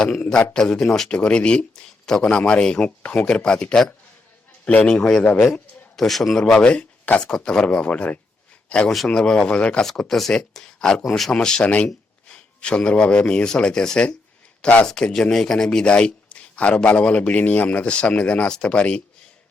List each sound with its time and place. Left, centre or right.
0.0 s speech: centre
6.1 s a man's voice: centre
6.4 s speech: centre
9.8 s speech: centre; by 14.8 s left
14.8 s speech: centre